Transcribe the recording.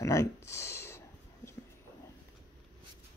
Tonight.